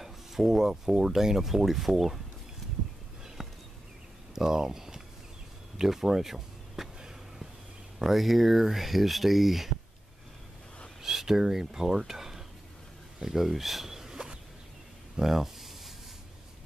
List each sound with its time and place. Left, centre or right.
0.0 s speech: centre
3.4 s a sound: centre
4.4 s speech: centre
8.0 s speech: centre
11.0 s speech: centre
15.1 s a sound: centre